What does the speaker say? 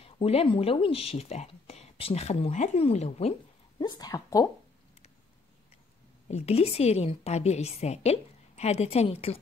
ولا ملون الشفاه. باش نخدموا هذا الملون نستحقوا الجليسيرين الطبيعي السائل، هذا تاني.